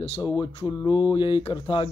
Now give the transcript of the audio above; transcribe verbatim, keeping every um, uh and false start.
ለሰዎች ሁሉ የይቅርታ።